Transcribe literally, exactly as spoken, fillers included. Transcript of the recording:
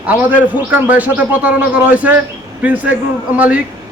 আমাদের ফুরকান ভাইয়ের সাথে প্রতারণা করা হয়েছে, প্রিন্স এগ্রোর মালিক।